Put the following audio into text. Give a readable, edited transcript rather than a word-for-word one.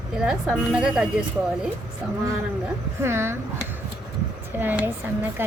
ఇలా సన్నగా కట్ చేసుకోవాలి, సమానంగా. చూడండి, సన్న.